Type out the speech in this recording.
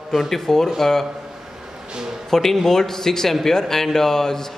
24 14 volt 6 ampere and